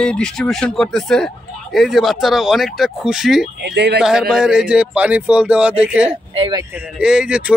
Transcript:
Distribution করতেছে। এই যে বাচ্চারা অনেকটা খুশি তাহের ভাইয়ের এই যে পানি ফল দেওয়া দেখে। এই যে।